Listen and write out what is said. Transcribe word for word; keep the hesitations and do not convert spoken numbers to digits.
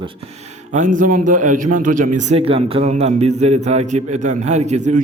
Aynı zamanda Ercüment Hocam Instagram kanalından bizleri takip eden herkese